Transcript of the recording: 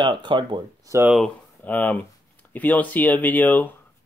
Out cardboard. So if you don't see a video